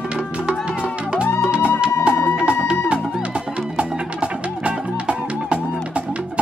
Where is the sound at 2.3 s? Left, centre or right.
Right.